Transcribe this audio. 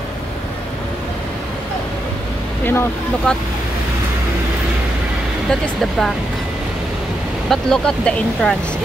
You know, look at that is the bank. But look at the entrance.